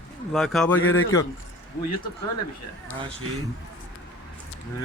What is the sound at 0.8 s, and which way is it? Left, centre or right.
Speech, left.